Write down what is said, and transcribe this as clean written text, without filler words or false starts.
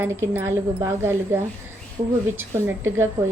దానికి నాలుగు భాగాలుగా పువ్వు విచ్చుకున్నట్టుగా.